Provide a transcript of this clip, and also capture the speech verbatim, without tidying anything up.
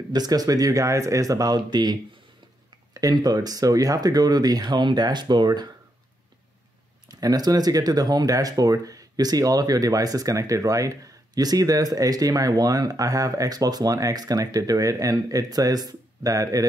Discuss with you guys is about the inputs. So you have to go to the home dashboard, and as soon as you get to the home dashboard, you see all of your devices connected, right? You see this H D M I one, I have Xbox One X connected to it, and it says that it